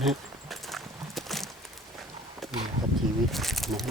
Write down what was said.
ฮะ นี่ครับชีวิตนะ